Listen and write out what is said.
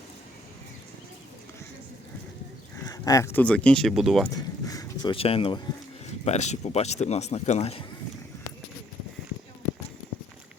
А як тут закінчить будувати, звичайно, ви перші побачите в нас на каналі.